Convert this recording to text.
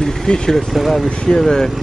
Difficile sarà riuscire.